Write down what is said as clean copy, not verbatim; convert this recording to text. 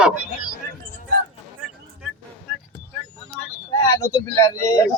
নতুন প্লেয়ার।